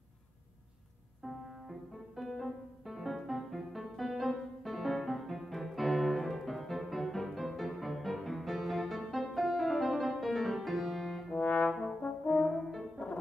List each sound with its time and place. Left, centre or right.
1.2 s music: centre
11.4 s brass instrument: left
12.3 s french horn: centre